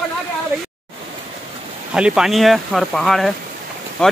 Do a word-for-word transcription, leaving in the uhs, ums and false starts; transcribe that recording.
खाली पानी है और पहाड़ है। और।